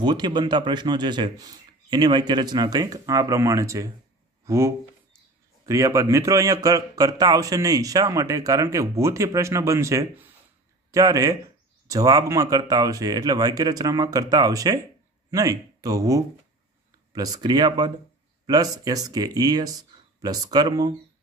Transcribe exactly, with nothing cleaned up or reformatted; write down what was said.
Houthi બનતા પ્રશ્નો જે છે એની વાક્ય રચના કંઈક આ પ્રમાણે છે. હુ ક્રિયાપદ. મિત્રો, અહીંયા કર્તા આવશે નહીં. શા માટે? કારણ કે હુથી પ્રશ્ન બનશે ત્યારે જવાબમાં કર્તા આવશે, એટલે વાક્ય રચનામાં કર્તા આવશે નહીં. તો હુ પ્લસ ક્રિયાપદ plus S કે ઈએસ પ્લસ કર્મ.